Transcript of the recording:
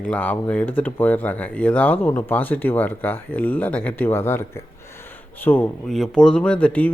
அவங்க எடுத்துகிட்டு போயிடுறாங்க. ஏதாவது ஒன்று பாசிட்டிவாக இருக்கா? எல்லாம் நெகட்டிவாக தான் இருக்குது. ஸோ எப்பொழுதுமே இந்த டிவி.